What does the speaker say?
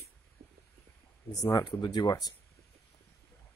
Не знают, куда девать.